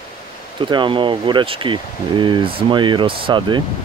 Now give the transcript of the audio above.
Tutaj mam ogóreczki z mojej rozsady.